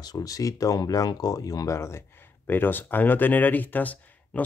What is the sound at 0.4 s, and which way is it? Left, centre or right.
Speech, left.